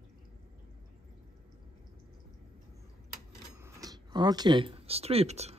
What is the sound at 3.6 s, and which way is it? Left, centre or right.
A man's voice, centre.